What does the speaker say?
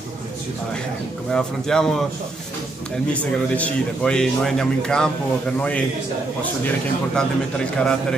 Come affrontiamo è il mister che lo decide, poi noi andiamo in campo, per noi posso dire che è importante mettere il carattere.